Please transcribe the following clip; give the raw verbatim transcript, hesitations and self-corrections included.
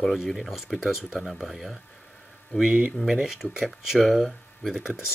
Unit Hospital Sultanah Bahiyah. We managed to capture, with the courtesy